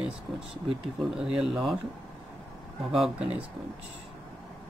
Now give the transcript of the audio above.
Ganesh Kunj, beautiful real Lord Maha Ganesh Kunj.